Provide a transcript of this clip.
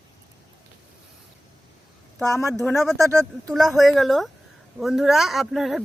তো আমার ধনে পাতাটা তোলা হয়ে গেল। বন্ধুরা, আপনারা।